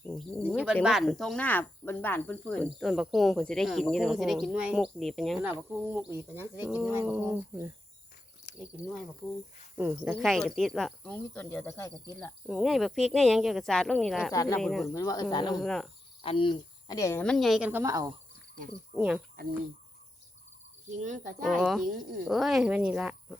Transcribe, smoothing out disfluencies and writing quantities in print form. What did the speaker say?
อยู่บ้านๆ ท่งนาบ้านๆ พื้นๆ ต้นบักฮุ่งเพิ่นสิได้กินอยู่ บักฮุ่งสิได้กินหน่วย มุกดีปานหยัง นั่นน่ะบักฮุ่งมุกดีปานหยัง สิได้กินหน่วยบักฮุ่ง ได้กินหน่วยบักฮุ่ง ตะไคร้ก็ติดละ โอ้ มีต้นเดียวตะไคร้ก็ติดละ ไงบักพริกไงหยังเกี่ยวกับสาดลงนี่ล่ะ เออ สาดละ เพิ่นว่า เออ สาดลง ละ อันเดี๋ยวมันใหญ่กันก็มาเอา เนี่ย อิหยัง อันขิงกระชาย อ๋อ ขิง โอ้ย มันนี่ละ